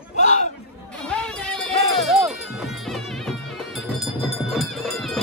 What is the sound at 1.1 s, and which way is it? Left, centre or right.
Music, centre.